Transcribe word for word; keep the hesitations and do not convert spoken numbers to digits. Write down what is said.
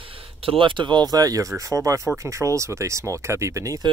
To the left of all of that, you have your four by four controls with a small cubby beneath it.